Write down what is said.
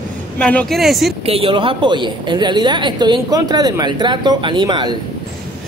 Mas no quiere decir que yo los apoye. En realidad estoy en contra del maltrato animal.